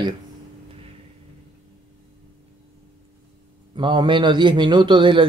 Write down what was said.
Más o menos 10 minutos de la